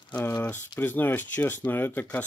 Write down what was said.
Признаюсь честно, это